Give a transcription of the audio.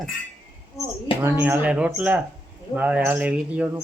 માની હાલે રોટલા, મારે હાલે વિડીયોનું.